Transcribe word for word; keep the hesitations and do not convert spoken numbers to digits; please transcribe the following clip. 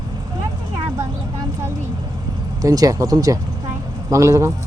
यांचं ह्या बंगला काम चालू आहे. त्यांच्या का तुमच्या? काय? बंगल्याचं काम.